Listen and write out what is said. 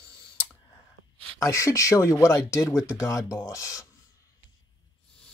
I should show you what I did with the God Boss.